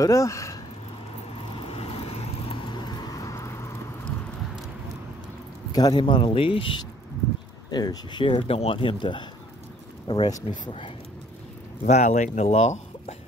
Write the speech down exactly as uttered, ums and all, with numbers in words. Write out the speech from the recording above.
Got him on a leash. There's your sheriff. Don't want him to arrest me for violating the law.